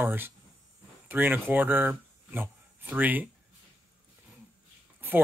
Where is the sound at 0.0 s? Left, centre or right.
Right.